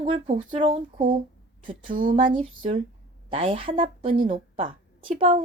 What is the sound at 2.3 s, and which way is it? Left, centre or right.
A woman's voice, right.